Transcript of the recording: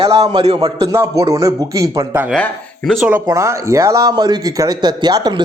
ஏழாம் அறிவை மட்டும்தான் போடுவோன்னு புக்கிங் பண்ணிட்டாங்க. இன்னும் சொல்ல போனால் ஏழாம் அறிவுக்கு கிடைத்த தியேட்டர்.